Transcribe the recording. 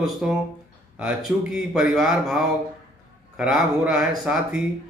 दोस्तों, चूंकि परिवार भाव खराब हो रहा है, साथ ही।